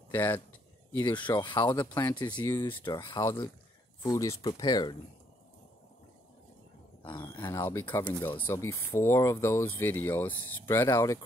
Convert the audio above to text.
that either show how the plant is used or how the food is prepared. And I'll be covering those. There'll be 4 of those videos spread out.